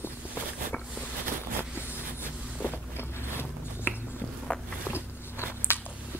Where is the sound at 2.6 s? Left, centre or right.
Left.